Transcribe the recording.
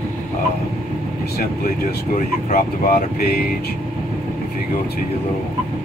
You simply just go to your crop divider page. If you go to your little